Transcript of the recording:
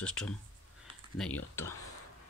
System नहीं होता।